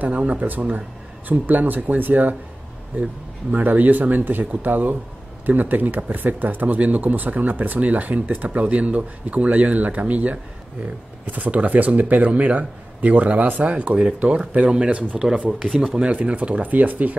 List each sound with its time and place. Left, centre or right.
0.0 s speech: right